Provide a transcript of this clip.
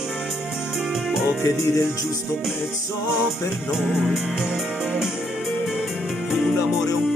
Poche lire il giusto prezzo per noi. Un amore, un